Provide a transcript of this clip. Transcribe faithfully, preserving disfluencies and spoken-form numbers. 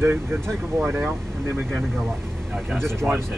Do, we're going to take a ride out and then we're going to go up. Okay, just so drive.